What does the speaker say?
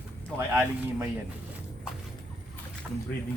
Ito kay Aling Imay yan. Yung breeding.